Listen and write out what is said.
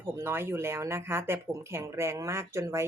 ผมน้อยอยู่แล้วนะคะ แต่ผมแข็งแรงมากจนไว้